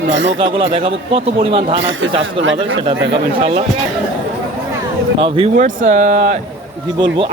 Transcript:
নৌকাগুলো দেখাবো, কত পরিমাণ ধান আসছে চাঁচকৈড় বাজারে সেটা দেখাবো ইনশাল্লাহ। ভিউয়ার্স, কি বলবো,